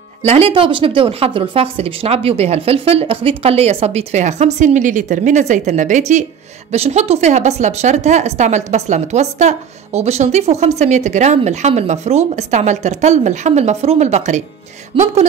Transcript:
لهنا تو باش نبداو نحضروا ال farce اللي باش نعبيو بها الفلفل. خذيت قليه صبيت فيها 50 مليلتر من الزيت النباتي، باش نحطوا فيها بصله بشرتها، استعملت بصله متوسطه، وباش نضيفوا 500 غرام من اللحم المفروم، استعملت رطل من اللحم المفروم البقري. ممكن.